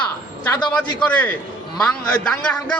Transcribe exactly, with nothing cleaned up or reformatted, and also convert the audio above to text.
চাঁদাবাজি করে, দাঙ্গা হাঙ্গামা।